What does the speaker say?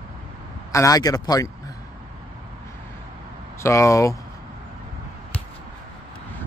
And I get a point. So.